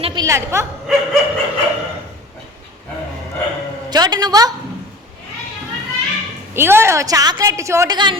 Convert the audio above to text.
పిల్ల అది పో. చోటు నువ్వు ఇగో చాక్లెట్ చోటుగా.